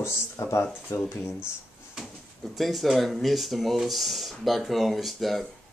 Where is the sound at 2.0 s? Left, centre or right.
Centre.